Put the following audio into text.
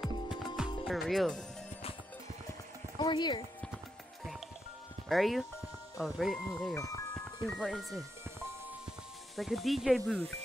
For real. Over here. Okay. Where are you? Oh, right. Oh, there you are. Dude, what is this? It's like a DJ booth.